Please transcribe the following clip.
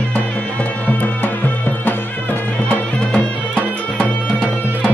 (no speech)